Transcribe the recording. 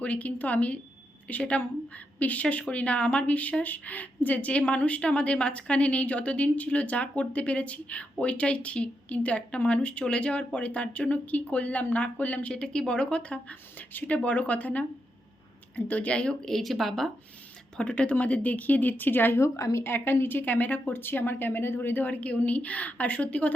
করি, কিন্তু আমি সেটা বিশ্বাস করি না। আমার বিশ্বাস যে, যে মানুষটা আমাদের মাঝখানে নেই, যতদিন ছিল যা করতে পেরেছি ওইটাই ঠিক। কিন্তু একটা মানুষ চলে যাওয়ার পরে তার জন্য কি করলাম না করলাম সেটা কি বড় কথা? সেটা বড় কথা না। তো যাই হোক, এই যে বাবা ফটোটা তোমাদের দেখিয়ে দিচ্ছি। যাই হোক, আমি একা নিচে ক্যামেরা করছি, আমার ক্যামেরা ধরে দেওয়ার কেউ নেই। আর সত্যি কথা।